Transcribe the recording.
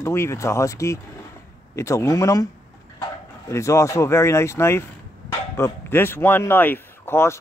Believe it's a Husky. It's aluminum. It is also a very nice knife. But this one knife cost